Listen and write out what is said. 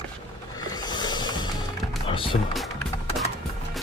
알았어.